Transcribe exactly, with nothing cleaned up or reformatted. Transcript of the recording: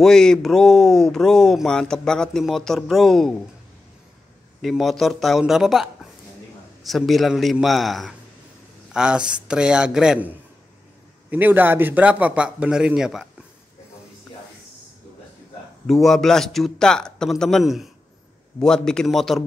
Woi bro, bro, mantap banget nih motor bro. Ini motor tahun berapa Pak? sembilan lima Astrea Grand. Ini udah habis berapa Pak benerinnya Pak? dua belas juta teman-teman buat bikin motor.